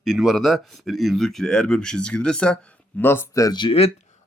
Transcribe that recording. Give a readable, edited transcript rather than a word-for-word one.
İn varada in zükire. Eğer böyle bir şey zikredilirse nasb tercih et.